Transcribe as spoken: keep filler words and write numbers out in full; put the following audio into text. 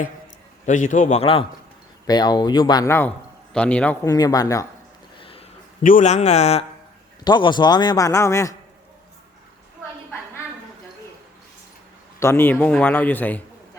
เดี๋ยวสิโทรบอกเราไปเอาอยู่บ้านเราตอนนี้เราคงเมียบ้านแล้ว อยู่หลังเอ่อธกสแม่บ้านเราแม่ ด้วยที่บ้านงานหมู่จ้ะพี่ ตอนนี้บ่ฮู้ว่าเราอยู่ไส